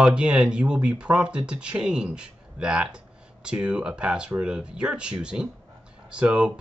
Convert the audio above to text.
In, you will be prompted to change that to a password of your choosing. So